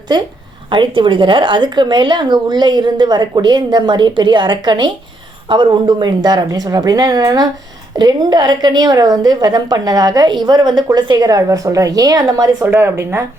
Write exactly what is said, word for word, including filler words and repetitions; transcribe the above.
அழித்து விடுகிறார். அதுக்கு மேலே அங்கே உள்ளே இருந்து வரக்கூடிய இந்த மாதிரி பெரிய அரக்கனை அவர் உண்டுமிழ்ந்தார் அப்படின்னு சொல்கிறார். அப்படின்னா என்னென்னா, ரெண்டு அரக்கனையும் அவரை வந்து வதம் பண்ணதாக இவர் வந்து குலசேகர ஆழ்வார் சொல்கிறார். ஏன் அந்த மாதிரி சொல்கிறார் அப்படின்னா,